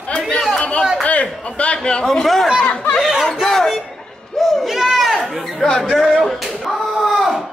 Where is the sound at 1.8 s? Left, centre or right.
Left.